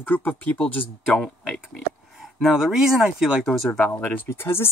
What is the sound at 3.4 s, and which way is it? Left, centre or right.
Speech, centre.